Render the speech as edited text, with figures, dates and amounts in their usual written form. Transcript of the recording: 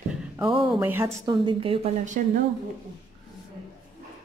Oh, may hot stone din kayo pala siya, no?